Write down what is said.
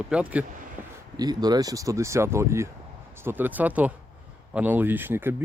П'ятки. І, до речі, 110 і 130 аналогічні кабіни.